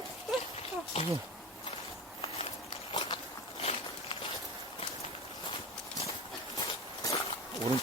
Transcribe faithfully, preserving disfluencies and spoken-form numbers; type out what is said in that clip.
오른.